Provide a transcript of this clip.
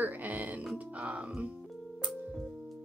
And